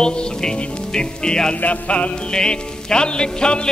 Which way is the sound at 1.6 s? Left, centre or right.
Left.